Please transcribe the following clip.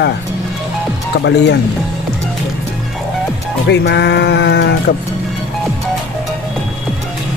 Kabaleyan. Okay, mga.